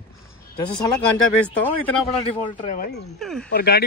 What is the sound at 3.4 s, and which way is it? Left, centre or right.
Speech, left.